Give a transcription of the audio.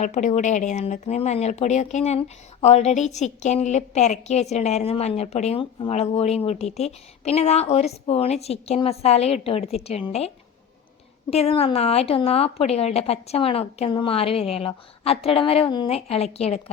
മഞ്ഞൾപ്പൊടി കൂടെ ആഡ് ചെയ്യുന്നുണ്ട്. മഞ്ഞൾപ്പൊടിയൊക്കെ ഞാൻ ഓൾറെഡി ചിക്കനിൽ പെരക്കി വെച്ചിട്ടുണ്ടായിരുന്നു, മഞ്ഞൾപ്പൊടിയും മുളക് പൊടിയും കൂട്ടിയിട്ട്. പിന്നെ ഇതാ ഒരു സ്പൂണ് ചിക്കൻ മസാലയും ഇട്ട് കൊടുത്തിട്ടുണ്ട്. എന്നിട്ട് ഇത് നന്നായിട്ടൊന്ന് ആ പൊടികളുടെ പച്ചമണമൊക്കെ ഒന്ന് മാറി വരുമല്ലോ, അത്രയിടം വരെ ഒന്ന് ഇളക്കിയെടുക്കുക.